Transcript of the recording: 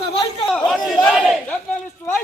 జర్నలిస్టుల.